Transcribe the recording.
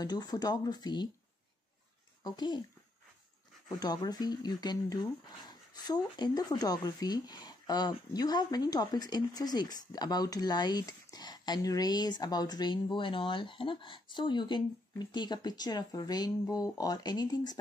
Do photography. Okay, photography you can do. So in the photography, you have many topics in physics about light and rays, about rainbow and all, है ना? So you can take a picture of a rainbow or anything.